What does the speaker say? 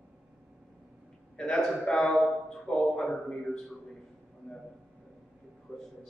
And that's about 1,200 meters relief on that big cliff face.